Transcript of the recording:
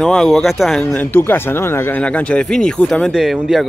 Agus, acá estás en tu casa, ¿no? En la cancha de Fini, justamente un día